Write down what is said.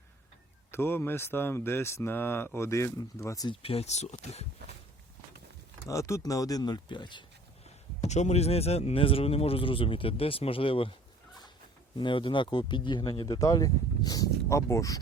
То ми ставимо десь на 1,25. А тут на 1,05. В чому різниця? Не можу зрозуміти. Десь, можливо, не одинаково підігнані деталі. Або ж.